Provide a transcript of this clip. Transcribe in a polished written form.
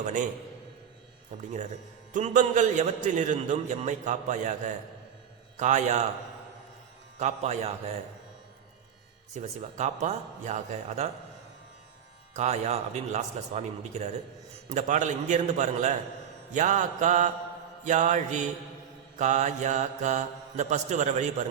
அவனே அப்படிங்கிறாரு. துன்பங்கள் எவற்றிலிருந்தும் எம்மை காப்பாயாக, காயா காப்பாயாக, சிவ சிவ காப்பா யாக, அதான் காயா அப்படின்னு லாஸ்ட்ல சுவாமி முடிக்கிறாரு. இந்த பாடலை இங்கேருந்து பாருங்களேன். யா கா யாழி காயா கா, இந்த ஃபர்ஸ்ட் வர வழி பாருங்க.